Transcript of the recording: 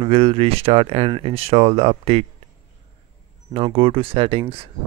Will restart and install the update. Now go to settings.